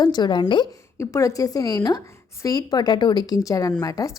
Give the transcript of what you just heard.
చూడండి, ఇప్పుడు వచ్చేసి నేను స్వీట్ పొటాటో ఉడికించాను అనమాట.